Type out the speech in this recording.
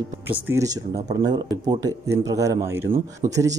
പ്രസിദ്ധീകരിച്ചിട്ടുണ്ട്. ആ പഠന റിപ്പോർട്ട് ഇതിൻ പ്രകാരമായിരുന്നു. ഉദ്ധരിച്ച്.